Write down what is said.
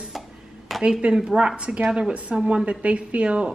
They've been brought together with someone that they feel